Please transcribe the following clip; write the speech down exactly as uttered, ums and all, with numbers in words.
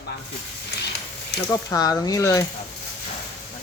บางจุด แล้วก็ผ่าตรงนี้เลย ครับ